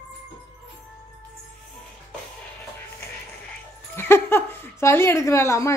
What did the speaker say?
சளி எடுக்கிறாள் அம்மா.